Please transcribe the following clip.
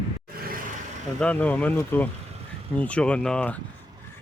На дану минуту нічого на